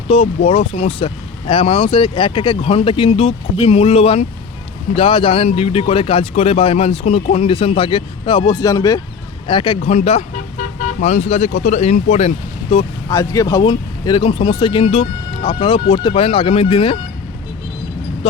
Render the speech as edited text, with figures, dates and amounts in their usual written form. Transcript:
তো বড় সমস্যা। মানুষের এক এক এক ঘন্টা কিন্তু খুবই মূল্যবান। যারা জানেন ডিউটি করে, কাজ করে বা এমার্জেন্সি কোনো কন্ডিশন থাকে, তারা অবশ্যই জানবে এক এক ঘন্টা মানুষের কাছে কতটা ইম্পর্টেন্ট। তো আজকে ভাবুন, এরকম সমস্যায় কিন্তু আপনারাও পড়তে পারেন আগামী দিনে। তো।